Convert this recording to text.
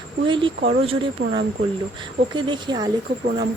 কুহেলি করজোড়ে প্রণাম করলো। ওকে দেখে আলেখও প্রণাম।